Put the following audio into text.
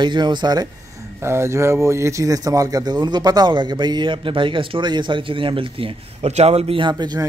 जो है वो सारे जो है वो ये चीज़ें इस्तेमाल करते हैं, तो उनको पता होगा कि भाई ये अपने भाई का स्टोर है, ये सारी चीज़ें यहाँ मिलती हैं। और चावल भी यहाँ पे जो है।